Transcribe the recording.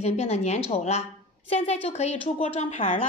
经变得粘稠了，现在就可以出锅装盘了。